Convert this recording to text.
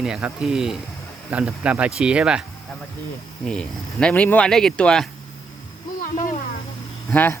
เนี่ยครับที่ ลำภาชีใช่ป่ะ ลำภาชี นี่ในวันนี้เมื่อวานได้กี่ตัว เมื่อวานไม่มา ฮะ